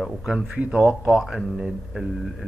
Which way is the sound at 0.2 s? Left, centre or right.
Centre.